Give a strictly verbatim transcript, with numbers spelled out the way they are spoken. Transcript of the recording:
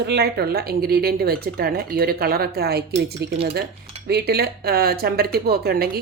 നാച്ചുറലായിട്ടുള്ള ingredient വെച്ചിട്ടാണ് ഈ ഒരു കളറൊക്കെ ആക്കി വെച്ചിരിക്കുന്നത്. വീട്ടിൽ ചെമ്പരത്തിപ്പൂവൊക്കെ ഉണ്ടെങ്കിൽ.